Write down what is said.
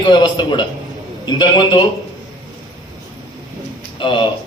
వ్యవస్థ కూడా ఇంతకుముందు.